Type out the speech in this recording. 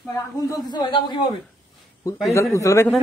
ভাই আগুন জ্বলতেছে ভাই, যাবো কিভাবে? উজ্জ্বল ভাই কোথায়?